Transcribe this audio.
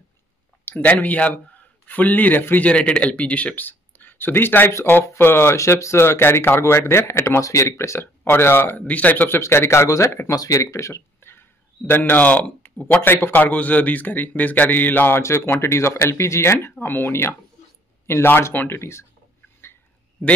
Then we have fully refrigerated LPG ships. So these types of ships carry cargo at their atmospheric pressure, or these types of ships carry cargoes at atmospheric pressure. Then what type of cargoes these carry? These carry large quantities of LPG and ammonia in large quantities. They